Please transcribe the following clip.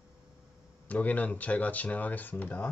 여기는 제가 진행하겠습니다.